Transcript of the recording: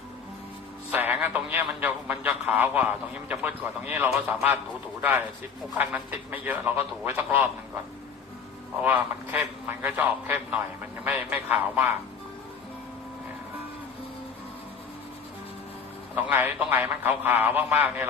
แสงอะตรงนี้มันจะขาวกว่า ตรงนี้มันจะมืดกว่าตรงนี้เราก็สามารถถูๆได้สิพู่กันมันติดไม่เยอะเราก็ถูไว้สักรอบหนึ่งก่อน เพราะว่ามันเข้มมันก็จะออกเข้มหน่อย มันจะไม่ขาวมาก ตรงไหนมันขาวๆมากๆเนี่ย。